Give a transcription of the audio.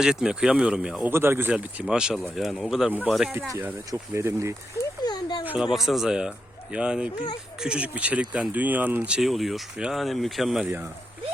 Etmeye kıyamıyorum ya. O kadar güzel bitki maşallah yani. O kadar mübarek bitki yani. Çok verimli. Şuna baksanıza ya. Yani küçücük bir çelikten dünyanın şeyi oluyor. Yani mükemmel ya.